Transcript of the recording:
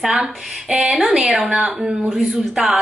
Non era un risultato.